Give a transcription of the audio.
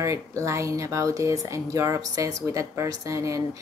lying about this and you're obsessed with that person and